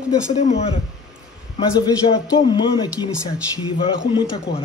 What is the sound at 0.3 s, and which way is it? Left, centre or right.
Speech, left.